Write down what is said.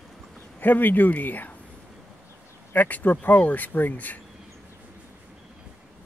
Heavy duty extra power springs.